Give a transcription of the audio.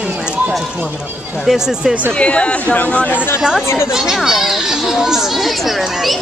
There's a play going on in the plaza in town. These kids are in it.